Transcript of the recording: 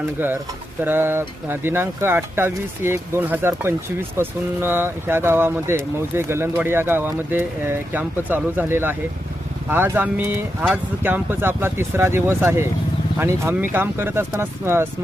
नगर तर दिनांक 28/1/2025पासून ह्या गावामध्ये मौजे गलंदवाडी या गावामध्ये कॅम्प चालू झालेला आहे. आज कॅम्पचा आपला तिसरा दिवस आहे आणि आम्ही काम करत असताना.